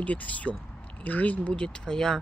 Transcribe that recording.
Будет все. И жизнь будет твоя.